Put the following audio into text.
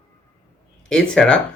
এছাড়া।